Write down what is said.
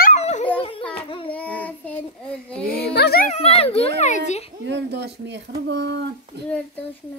Do'stlarga sen o'zing. Yo'ldosh mehribon. Yo'ldosh.